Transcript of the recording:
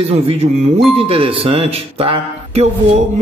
Um vídeo muito interessante, tá? Que eu vou